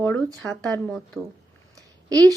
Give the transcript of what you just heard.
বড় ছাতার মতো। এই।